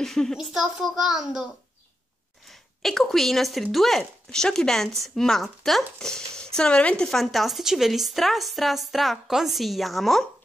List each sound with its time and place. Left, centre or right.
0.0 s speech: centre
2.4 s speech: centre